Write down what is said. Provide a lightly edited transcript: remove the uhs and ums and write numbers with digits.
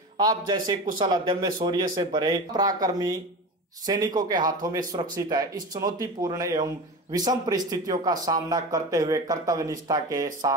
आप जैसे कुशल अदम्य शौर्य से भरे पराक्रमी सैनिकों के हाथों में सुरक्षित है। इस चुनौतीपूर्ण एवं विषम परिस्थितियों का सामना करते हुए कर्तव्य निष्ठा के साथ।